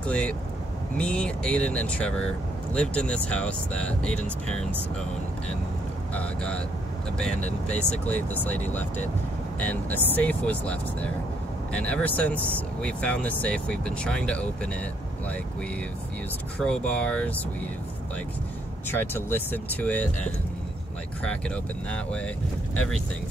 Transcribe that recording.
Me, Aiden, and Trevor lived in this house that Aiden's parents own and got abandoned. Basically, this lady left it, and a safe was left there. And ever since we found this safe, we've been trying to open it. Like, we've used crowbars, we've, like, tried to listen to it and, like, crack it open that way. Everything.